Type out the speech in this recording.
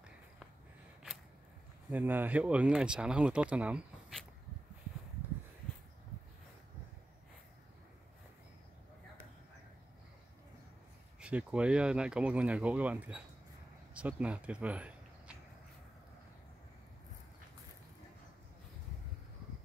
Nên là hiệu ứng ánh sáng nó không được tốt cho lắm. Phía cuối lại có một ngôi nhà gỗ các bạn kìa. Rất là tuyệt vời.